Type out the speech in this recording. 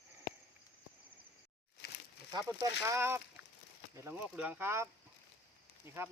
ครับเพื่อนๆครับ เห็ดละโงกเหลืองครับ นี่ครับ